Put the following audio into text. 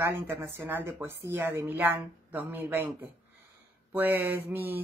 Internacional de Poesía de Milán 2020. Pues mi